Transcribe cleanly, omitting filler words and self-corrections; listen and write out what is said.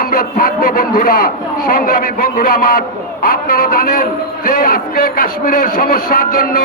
আমরা থাকবো বন্ধুরা, সংগ্রামী বন্ধুরা আমার, আপনারা জানেন যে আজকে কাশ্মীরের সমস্যার জন্য।